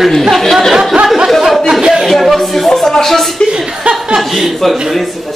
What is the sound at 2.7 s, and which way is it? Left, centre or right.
Music, centre.